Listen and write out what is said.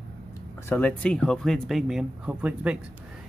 So let's see. Hopefully it's big, man. Hopefully it's big.